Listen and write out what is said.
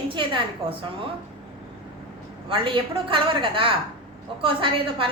పెంచేదానికోసము వాళ్ళు ఎప్పుడూ కలవరు కదా, ఒక్కోసారి ఏదో పని.